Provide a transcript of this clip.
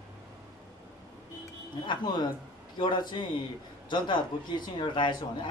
आफ्नो एउटा चाहिँ जनताहरूको के चाहिँ एउटा राय छ भने।